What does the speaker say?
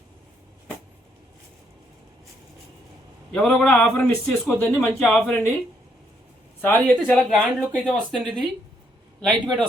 ఎవరు కూడా offer miss చేసుకోవద్దండి, మంచి ఆఫర్ అండి. సారీ అయితే చాలా గ్రాండ్ లుక్ అయితే వస్తుంది. ఇది లైట్ వెయిట్.